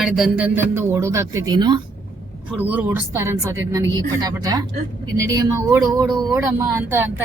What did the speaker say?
ದಂದ್ ದಂದ್ ದಂದು ಓಡೋದಾಗ್ತೈತೇನೋ, ಹುಡುಗರು ಓಡಿಸ್ತಾರ ಅನ್ಸತೈತಿ ನನಗೆ ಈಗ ಪಟ ಪಟ. ನಡಿಯಮ್ಮ, ಓಡು ಓಡು ಓಡಮ್ಮ ಅಂತ ಅಂತ.